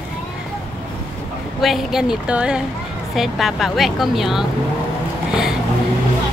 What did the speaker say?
Weh, ganito, said Papa. Weh, komyong.